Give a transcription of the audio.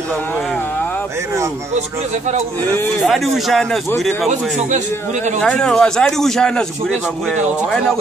Panguva iyo. Zvakadi kushanda zvigure panguva iyo. Zvigure kana Aiwa, zvakadi kushanda zvigure panguva iyo. Waenda.